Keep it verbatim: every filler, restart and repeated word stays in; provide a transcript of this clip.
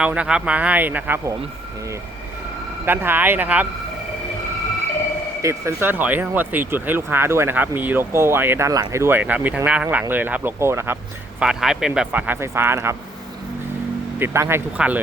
นะครับมาให้นะครับผมนี่ ด้านท้ายนะครับ ติดเซ็นเซอร์ถอยทั้งหมด สี่ จุดให้ลูกค้าด้วยนะครับ มีโลโก้ RS ด้านหลังให้ด้วยนะครับ มีทั้งหน้าทั้งหลังเลยนะครับโลโก้นะครับ ฝาท้ายเป็นแบบฝาท้ายไฟฟ้านะครับ ติดตั้งให้ทุกคันเลย